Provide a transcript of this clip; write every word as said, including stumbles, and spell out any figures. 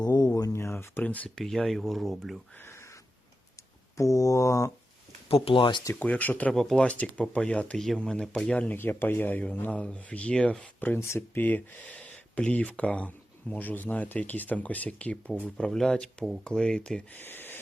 Обслуговування, в принципі, я його роблю. По, по пластику, якщо треба пластик попаяти, є в мене паяльник, я паяю. На, є, в принципі, плівка. Можу, знаєте, якісь там косяки повиправляти, поклеїти.